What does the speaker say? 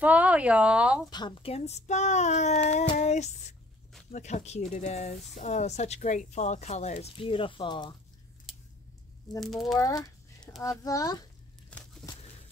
Fall, y'all. Pumpkin spice. Look how cute it is. Oh, such great fall colors. Beautiful. And then more of the